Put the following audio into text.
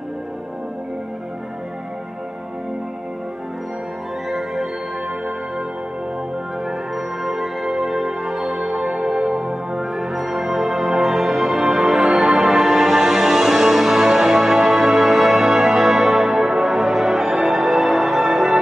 (no speech)